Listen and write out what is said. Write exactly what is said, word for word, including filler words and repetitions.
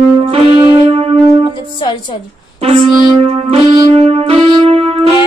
रे, मतलब sorry sorry C D E.